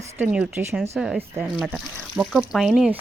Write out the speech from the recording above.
Nutritions ఇస్తాయి అన్నమాట. మొక్క పైన.